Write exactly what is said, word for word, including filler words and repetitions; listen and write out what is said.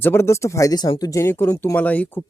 जबरदस्त फायदे सांगतो, जेणेकरून तुम्हालाही खूप.